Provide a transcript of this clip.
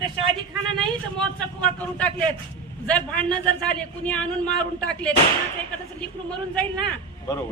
शादी खाना नाही तर मौतचा कुवा करून टाकलेत. जर भांडणं जर झाले, कुणी आणून मारून टाकले, तर कुणाचं एखादं लेकरू मरून जाईल ना. बरोबर.